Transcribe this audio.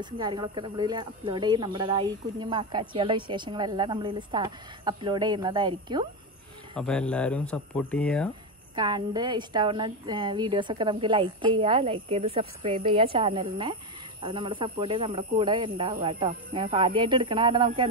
കാര്യങ്ങളൊക്കെ നമ്മളിതിൽ അപ്ലോഡ് ചെയ്യും. നമ്മുടേതായ ഈ കുഞ്ഞു മാക്കാച്ചികളുടെ വിശേഷങ്ങളെല്ലാം നമ്മളിതിൽ അപ്ലോഡ് ചെയ്യുന്നതായിരിക്കും. അപ്പോൾ എല്ലാവരും സപ്പോർട്ട് ചെയ്യുക. കണ്ട് ഇഷ്ടമാവുന്ന വീഡിയോസൊക്കെ നമുക്ക് ലൈക്ക് ചെയ്യുക, ലൈക്ക് ചെയ്ത് സബ്സ്ക്രൈബ് ചെയ്യുക ചാനലിനെ. അത് നമ്മുടെ സപ്പോർട്ട് ചെയ്ത് നമ്മുടെ കൂടെ ഉണ്ടാവുക കേട്ടോ. ആദ്യമായിട്ട് എടുക്കണ കാരണം നമുക്ക്.